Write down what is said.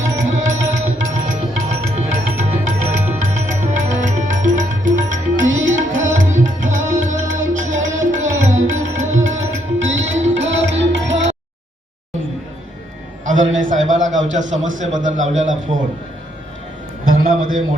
तीर्थ विठ्ठल क्षेत्र विठ्ठल तीर्थ विठ्ठल. आदरणीय साहेबाला गावच्या समस्येबद्दल लावलेला फोन, धरणामध्ये.